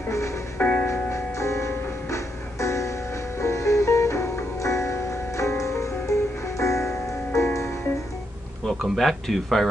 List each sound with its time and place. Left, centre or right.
0.6 s music: left
0.8 s music: left
8.6 s speech: centre